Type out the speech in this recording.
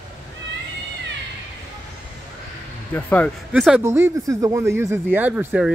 This, I believe this is the one that uses the adversary.